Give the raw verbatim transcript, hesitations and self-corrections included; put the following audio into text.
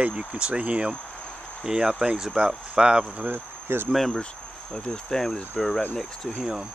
You can see him. Yeah, I think it's about five of his members of his family is buried right next to him.